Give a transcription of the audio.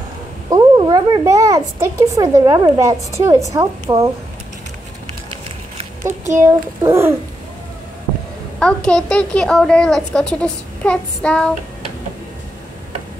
Ooh, rubber bands. Thank you for the rubber bands too. It's helpful. Thank you. Okay, thank you, owner. Let's go to the pets now.